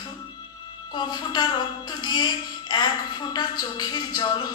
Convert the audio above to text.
ক ফোঁটা রক্ত দিয়ে এক ফোঁটা চোখের জল।